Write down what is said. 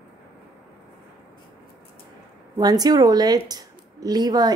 Once you roll it, leave an